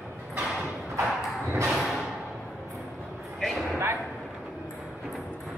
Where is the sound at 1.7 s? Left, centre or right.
Centre.